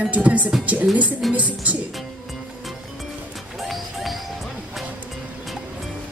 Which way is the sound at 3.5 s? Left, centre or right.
Centre.